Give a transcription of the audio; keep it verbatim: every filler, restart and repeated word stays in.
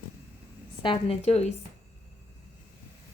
સાત ને ચોવીસ.